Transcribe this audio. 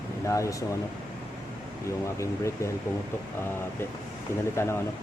Inaayos yung aking brake dahil pumutok, pinalitan ng ano.